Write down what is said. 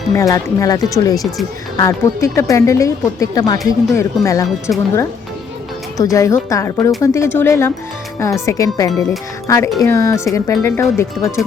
মেলাতে চলে এসেছি। আর প্রত্যেকটা প্যান্ডেলেই, প্রত্যেকটা মাঠেই কিন্তু এরকম মেলা হচ্ছে বন্ধুরা। তো যাই হোক, তারপরে ওখান থেকে চলে এলাম সেকেন্ড প্যান্ডেলে। আর সেকেন্ড প্যান্ডেলটাও দেখতে পাচ্ছ।